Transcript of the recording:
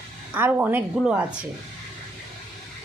আরও অনেকগুলো আছে।